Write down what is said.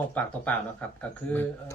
ปากต่อปากเนาะครับ ก็คือ